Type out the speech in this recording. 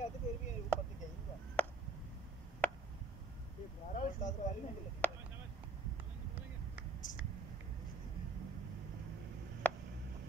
ते फिर भी ऊपर ते गई नहीं। ये 12 शूट।